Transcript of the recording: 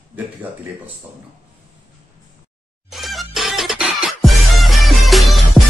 గట్టిగా తెలియపరుస్తా ఉన్నాం.